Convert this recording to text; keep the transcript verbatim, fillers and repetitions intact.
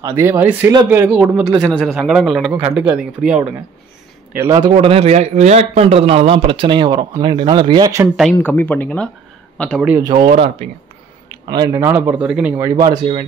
அதே மாதிரி சில பேருக்கு குடும்பத்தில் சின்ன சின்ன சங்கடங்கள் நடக்கும், கண்டுக்காதீங்க, ஃப்ரீயாக விடுங்க. எல்லாத்துக்கும் உடனே ரியா ரியாக்ட் பண்ணுறதுனால தான் பிரச்சனையே வரும். அதனால் இன்றைய நாள் ரியாக்ஷன் டைம் கம்மி பண்ணிங்கன்னா மற்றபடி ஜோராக இருப்பீங்க. ஆனால் இன்றைய நாளை பொறுத்த வரைக்கும் நீங்கள் வழிபாடு செய்ய வேண்டிய